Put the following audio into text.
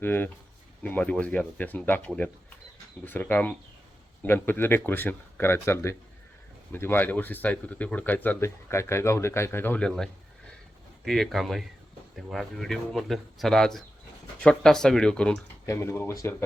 निम्मा दिवस गेला, त्यासनी दाखवल्यात. दुसरं काम गणपतीचं डेकोरेशन करायचं चाललंय. म्हणजे माझ्या वर्षी साहित्य होतं ते हुडकायचं चाललंय, काय काय गावलं, काय काय गावलेलं नाही, ते एक काम आहे. त्यामुळे आज व्हिडिओ म्हटलं चला आज छोटासा व्हिडिओ करून फॅमिलीबरोबर शेअर.